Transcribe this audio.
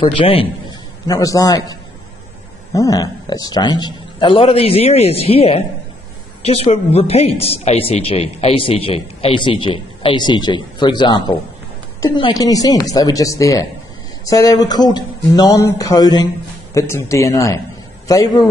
For a gene. And it was like, ah, that's strange. A lot of these areas here just were repeats, ACG, ACG, ACG, ACG, for example. Didn't make any sense. They were just there. So they were called non-coding bits of DNA. They were